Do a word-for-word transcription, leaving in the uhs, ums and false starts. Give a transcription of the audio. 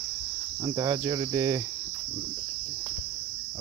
Anta hajere de.